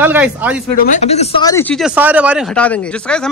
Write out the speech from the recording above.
Guys आज इस video में हम इसकी सारी चीजें, सारे वायरिंग हटा देंगे। जिस गाइस।